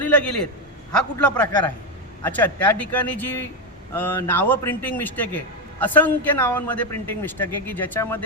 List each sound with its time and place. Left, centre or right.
0.0 s a man's voice: centre